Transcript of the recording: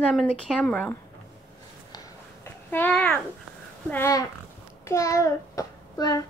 Them in the camera. Camera. Camera.